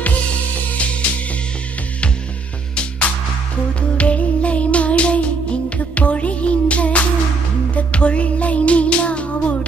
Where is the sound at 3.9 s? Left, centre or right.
Left.